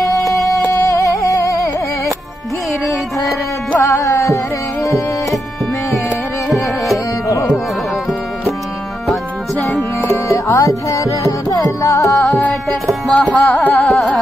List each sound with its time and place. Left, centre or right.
0.7 s a sound: left
3.8 s music: left
9.1 s music: centre
10.1 s music: left
13.1 s music: centre
13.8 s carnatic music: centre